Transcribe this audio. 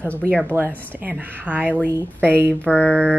Because we are blessed and highly favored.